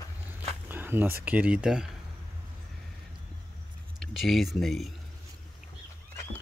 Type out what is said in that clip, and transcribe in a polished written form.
Nossa querida Disney.